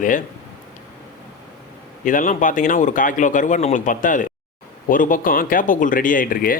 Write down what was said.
இதெல்லாம் பார்த்தீங்கன்னா ஒரு 1/4 கிலோ கருவாடு நம்மளுக்கு பத்தாது. ஒரு பக்கம் கேப்பக்கூழ் ரெடி ஆகிட்டு இருக்கு.